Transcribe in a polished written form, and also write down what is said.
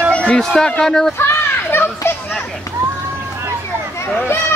He's stuck under.